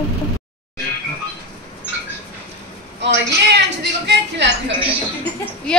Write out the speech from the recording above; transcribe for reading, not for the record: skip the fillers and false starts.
और ये अंशुदी को केक खिलाते हुए। ये।